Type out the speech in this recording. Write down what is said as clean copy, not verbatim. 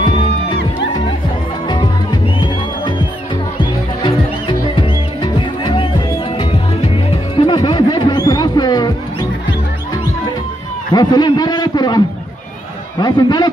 Kuma ba ze dia seraso. Wasele ndare koro. Wasele ndare.